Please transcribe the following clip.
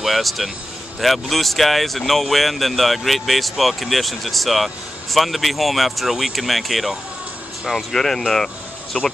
West, and to have blue skies and no wind and great baseball conditions, it's fun to be home after a week in Mankato. Sounds good, and so look.